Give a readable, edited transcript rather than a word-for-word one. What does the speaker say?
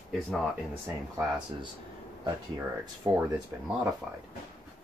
is not in the same class as a TRX4 that's been modified.